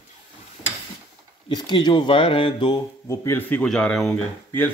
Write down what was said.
इसकी जो वायर हैं दो, वो PLC को जा रहे होंगे।